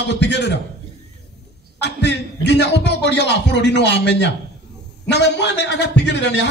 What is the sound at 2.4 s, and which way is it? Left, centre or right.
Speech, left.